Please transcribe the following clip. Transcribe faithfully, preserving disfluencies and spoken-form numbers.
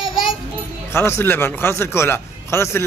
خلص اللبن وخلص الكولا، خلص.